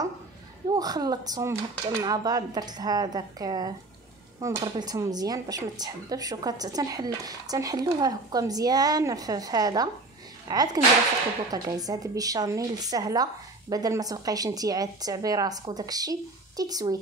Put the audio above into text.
وخلطتهم هكا مع بعض، درت لها داك المهم غربلتهم مزيان باش ما تحببش، تنحلوها هكا مزيان في هذا، عاد كنديرها فوق البوطاغاز. هذا بيشاميل سهلة، بدل ما تبقايش نتي عاد تعبي راسك وداكشي تيتسويت.